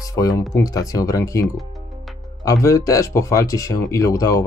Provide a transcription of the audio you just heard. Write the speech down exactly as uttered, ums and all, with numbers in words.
Swoją punktacją w rankingu. A wy też pochwalcie się, ile udało.